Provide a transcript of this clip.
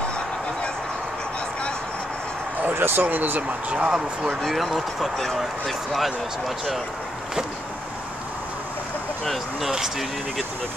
Oh, I saw one of those at my job before, dude. I don't know what the fuck they are. They fly though, so watch out. That is nuts, dude. You need to get them to